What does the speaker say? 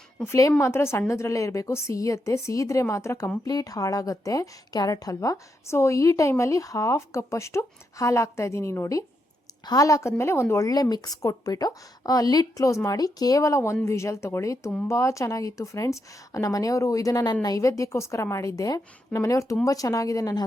Flame ಮಾತ್ರ ಸಣ್ಣದ್ರಲ್ಲೇ ಇರಬೇಕು, ಸೀಯತ್ತೆ. ಸೀದ್ರೆ ಮಾತ್ರ ಕಂಪ್ಲೀಟ್ ಹಾಳಾಗುತ್ತೆ ಕ್ಯಾರೆಟ್ ಹಲ್ವಾ. ಸೊ ಈ ಟೈಮಲ್ಲಿ ಹಾಫ್ ಕಪ್ಪಷ್ಟು ಹಾಲು ಹಾಕ್ತಾಯಿದ್ದೀನಿ ನೋಡಿ. ಹಾಲು ಹಾಕಿದ್ಮೇಲೆ ಒಂದು ಒಳ್ಳೆ ಮಿಕ್ಸ್ ಕೊಟ್ಬಿಟ್ಟು ಲಿಡ್ ಕ್ಲೋಸ್ ಮಾಡಿ ಕೇವಲ ಒಂದು ವಿಷಲ್ ತೊಗೊಳ್ಳಿ. ತುಂಬ ಚೆನ್ನಾಗಿತ್ತು ಫ್ರೆಂಡ್ಸ್. ನಮ್ಮ ಮನೆಯವರು ಇದನ್ನು ನಾನು ನೈವೇದ್ಯಕ್ಕೋಸ್ಕರ ಮಾಡಿದ್ದೆ. ನಮ್ಮ ಮನೆಯವರು ತುಂಬ ಚೆನ್ನಾಗಿದೆ, ನನ್ನ.